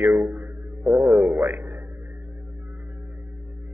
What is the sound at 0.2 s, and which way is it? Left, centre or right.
Music, right.